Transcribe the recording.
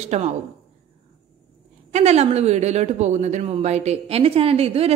ഇഷ്ടമാവും. എന്തായാലും നമ്മൾ വീഡിയോയിലോട്ട് പോകുന്നതിന് മുമ്പായിട്ട് എന്റെ ചാനൽ ഇതുവരെ